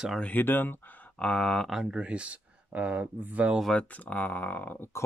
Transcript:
Are hidden under his velvet